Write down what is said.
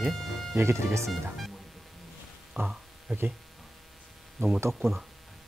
얘기 드리겠습니다. 아, 여기 너무 떴구나.